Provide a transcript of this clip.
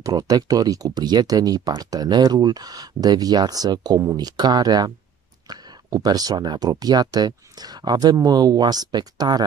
Protectorii, cu prietenii, partenerul de viață, comunicarea cu persoane apropiate. Avem o aspectare.